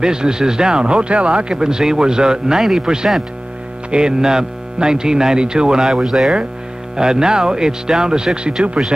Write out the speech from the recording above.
Business is down. Hotel occupancy was 90% in 1992 when I was there. Now it's down to 62%.